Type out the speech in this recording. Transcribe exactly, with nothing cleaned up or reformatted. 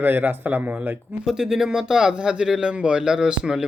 ভাইয়েরা, আসসালামু আলাইকুম। প্রতিদিনের মতো আজ হাজির হলাম ব্রয়লার ও সোনালী।